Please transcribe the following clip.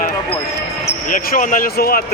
Якщо аналізувати.